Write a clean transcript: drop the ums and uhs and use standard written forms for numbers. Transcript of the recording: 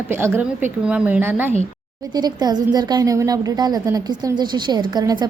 अग्रणी पीक विमा मिळणार नाही. व्यतिरिक्त अजून जर काही नवीन अपडेट आलं तर नक्कीच तुमच्याशी शेअर करण्याचा.